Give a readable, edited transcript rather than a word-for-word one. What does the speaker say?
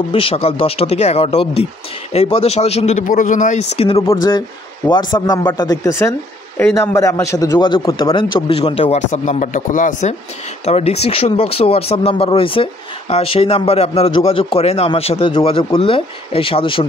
সকাল 10টা থেকে 11টা অবধি। এই পদে সাজেশন যদি প্রয়োজন হয়, স্ক্রিনের উপর যে হোয়াটসঅ্যাপ নাম্বারটা দেখতেছেন, এই নাম্বারে আমার সাথে যোগাযোগ করতে পারেন। 24 ঘন্টায় হোয়াটসঅ্যাপ নাম্বারটা খোলা আছে। তারপর ডিসক্রিপশন বক্সে হোয়াটসঅ্যাপ নাম্বার রয়েছে, আর সেই নাম্বারে আপনারা যোগাযোগ করেন। আমার সাথে যোগাযোগ করলে এই সাজেশন।